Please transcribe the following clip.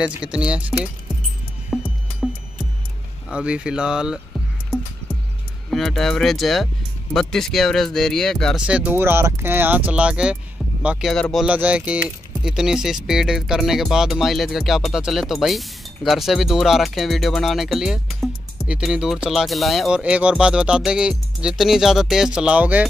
कितनी है इसकी अभी फ़िलहाल मिनट एवरेज है 32 की एवरेज दे रही है। घर से दूर आ रखे हैं यहाँ चला के। बाकी अगर बोला जाए कि इतनी सी स्पीड करने के बाद माइलेज का क्या पता चले, तो भाई घर से भी दूर आ रखे हैं वीडियो बनाने के लिए, इतनी दूर चला के लाए हैं। और एक और बात बता दें कि जितनी ज़्यादा तेज़ चलाओगे।